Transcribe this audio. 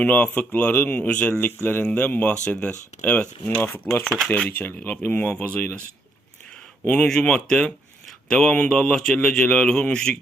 Münafıkların özelliklerinden bahseder. Evet, münafıklar çok tehlikeli. Rabbim muhafaza eylesin. 10. madde. Devamında Allah Celle Celaluhu müşrik.